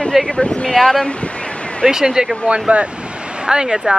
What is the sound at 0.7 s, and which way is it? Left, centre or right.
Speech, left.